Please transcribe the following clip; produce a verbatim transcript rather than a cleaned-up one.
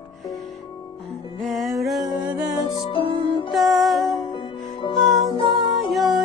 Van veure despuntar el noi.